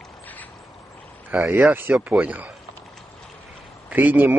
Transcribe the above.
А я все понял. Ты не